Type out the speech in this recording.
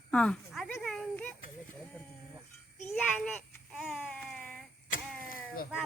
അത് കഴിഞ്ഞിട്ട് പിള്ളേനെ.